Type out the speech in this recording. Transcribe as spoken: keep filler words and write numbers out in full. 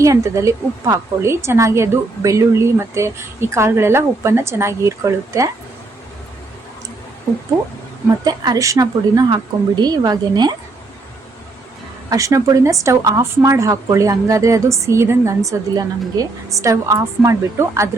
ಈ ಹಂತದಲ್ಲಿ ಉಪ್ಪು ಹಾಕ್ಕೊಳ್ಳಿ. ಚೆನ್ನಾಗಿ ಅದು ಬೆಳ್ಳುಳ್ಳಿ ಮತ್ತು ಈ ಕಾಳುಗಳೆಲ್ಲ ಉಪ್ಪನ್ನು ಚೆನ್ನಾಗಿ ಹೀರ್ಕೊಳ್ಳುತ್ತೆ. ಉಪ್ಪು ಮತ್ತು ಅರಿಶಿನ ಪುಡಿನ ಹಾಕ್ಕೊಂಬಿಡಿ ಇವಾಗೇನೆ. ಅರಿಶಿನ ಪುಡಿನ ಸ್ಟವ್ ಆಫ್ ಮಾಡಿ ಹಾಕ್ಕೊಳ್ಳಿ, ಹಂಗಾದ್ರೆ ಅದು ಸೀದಂಗೆ ಅನ್ಸೋದಿಲ್ಲ ನಮಗೆ. ಸ್ಟವ್ ಆಫ್ ಮಾಡಿಬಿಟ್ಟು ಅದ್ರ.